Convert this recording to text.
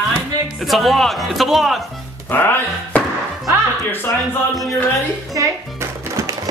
I'm excited. It's a vlog. It's a vlog. All right. Put your signs on when you're ready. Okay.